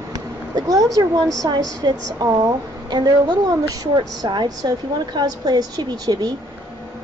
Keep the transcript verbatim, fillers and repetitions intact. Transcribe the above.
The gloves are one size fits all, and they're a little on the short side, so if you want to cosplay as Chibi Chibi,